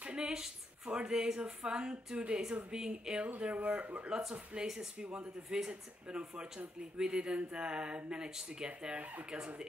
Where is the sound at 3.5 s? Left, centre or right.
Right.